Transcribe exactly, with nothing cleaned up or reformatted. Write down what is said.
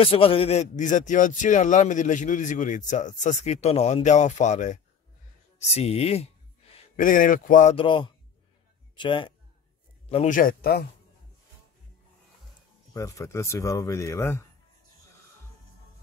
Questo qua vedete disattivazione allarme delle cinture di sicurezza, sta scritto no, andiamo a fare sì. Vedete che nel quadro c'è la lucetta? Perfetto, adesso vi farò vedere.